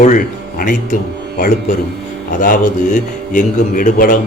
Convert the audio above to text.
அனைத்தும் வலுப்பெறும். அதாவது எங்கும் எடுபட.